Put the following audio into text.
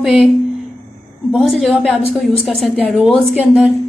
पे, बहुत सी जगह पे आप इसको यूज़ कर सकते हैं, रोल्स के अंदर।